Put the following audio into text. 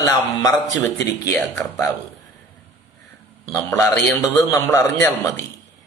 മറച്ചു വെച്ചിരിക്കുക കർത്താവ്. നമ്മൾ അറിയേണ്ടത് നമ്മൾ അറിഞ്ഞാൽ മതി.